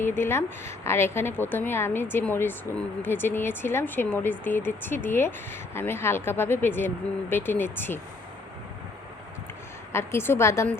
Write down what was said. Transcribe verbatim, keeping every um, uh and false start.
দিলাম। আর এখানে প্রথমে আমি যে মরিচ ভেজে নিয়েছিলাম সে মরিচ দিয়ে দিচ্ছি, দিয়ে আমি হালকাভাবে ভেজে বেটে নিচ্ছি। আর কিছু বাদাম।